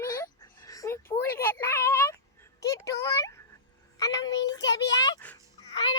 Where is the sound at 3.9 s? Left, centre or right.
Centre.